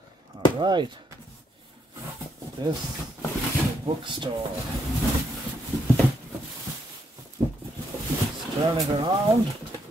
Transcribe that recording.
All right, this is the bookstore. Let's turn it around.